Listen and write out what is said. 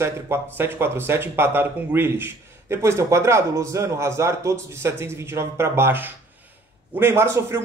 747, empatado com o Grealish. Depois tem o Cuadrado, o Lozano, o Hazard, todos de 729 para baixo. O Neymar sofreu